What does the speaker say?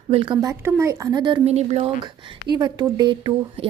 Welcome back to my another mini vlog. ಇವತ್ತು day 2.